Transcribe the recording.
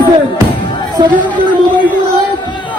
सगळ्यांकडे mobile phone आहेत.